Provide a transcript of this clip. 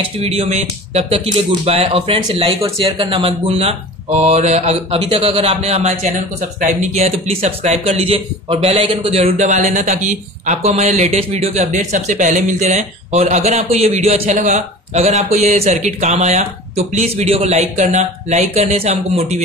Next video में, तब तक के लिए गुड बाय। और फ्रेंड्स लाइक और शेयर करना मत भूलना। और अभी तक अगर आपने हमारे चैनल को सब्सक्राइब नहीं किया है तो प्लीज़ सब्सक्राइब कर लीजिए और बेल आइकन को जरूर दबा लेना ताकि आपको हमारे लेटेस्ट वीडियो के अपडेट सबसे पहले मिलते रहें। और अगर आपको ये वीडियो अच्छा लगा, अगर आपको ये सर्किट काम आया तो प्लीज़ वीडियो को लाइक करना, लाइक करने से हमको मोटिवेशन।